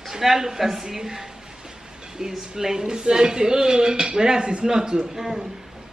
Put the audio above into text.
Should I look as if it's plenty? It's plenty. Whereas it's not.